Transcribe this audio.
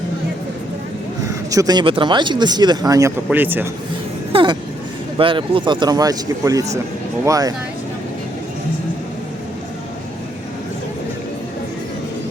Чути, ніби трамвайчик десь їде, а ні, то поліція. Переплутав трамвайчик і поліцію. Буває.